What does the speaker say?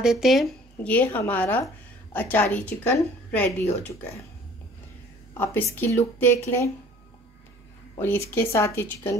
देते हैं। ये हमारा अचारी चिकन रेडी हो चुका है। आप इसकी लुक देख लें और इसके साथ ये चिकन।